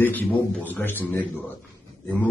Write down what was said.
Неки мо бозгашти нек дорад. Имрӯз.